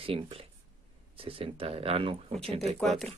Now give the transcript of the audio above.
Simple. 60, ah no, 84.